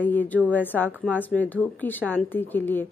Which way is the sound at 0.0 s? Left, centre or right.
Centre.